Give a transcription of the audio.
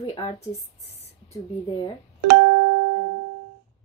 Artist to be there.